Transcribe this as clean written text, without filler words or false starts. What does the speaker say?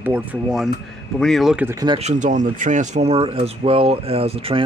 Board for one, but we need to look at the connections on the transformer as well as the